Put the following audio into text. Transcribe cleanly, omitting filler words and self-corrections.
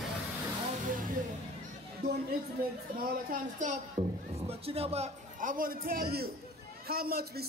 All here doing instruments and all that kind of stuff. But you know what? I want to tell you how much we.